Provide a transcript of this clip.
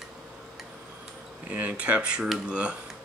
And capture the